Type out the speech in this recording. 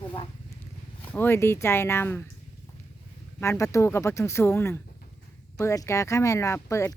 โอ้ยดีใจนำ บานประตูกับบักสูงๆหนึ่ง เปิดกะค่าแม่นว่าเปิด